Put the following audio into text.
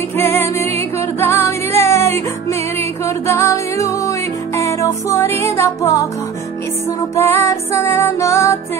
Che mi ricordavi di lei, mi ricordavi di lui. Ero fuori da poco, mi sono persa nella notte.